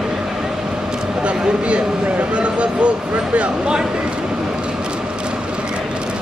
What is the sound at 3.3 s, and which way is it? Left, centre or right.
Speech, right.